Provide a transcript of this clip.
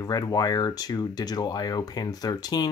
Red wire to digital I/O pin 13.